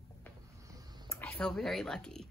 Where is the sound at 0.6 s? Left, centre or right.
Centre.